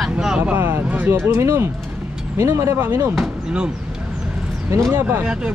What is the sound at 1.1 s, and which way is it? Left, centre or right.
Speech, right.